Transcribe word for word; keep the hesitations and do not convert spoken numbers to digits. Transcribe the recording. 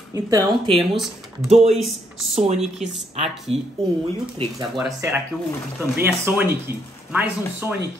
Então temos dois Sonics aqui, o um e o três. Agora, será que o outro também é Sonic? Mais um Sonic?